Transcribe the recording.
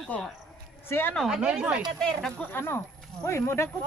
Ko. Si ano, Noy Boy. Dagko ano? Uy, mo dagko.